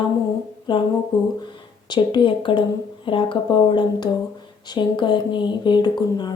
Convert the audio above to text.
రాముకు చెట్టు ఎక్కడం రాకపోవడంతో శంకర్ని వేడుకున్నాడు.